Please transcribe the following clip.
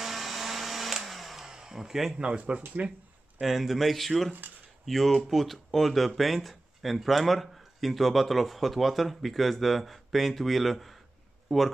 Okay, now it's perfectly. And make sure you put all the paint and primer into a bottle of hot water, because the paint will work.